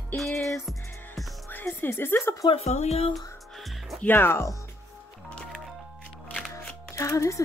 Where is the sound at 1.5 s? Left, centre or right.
Left.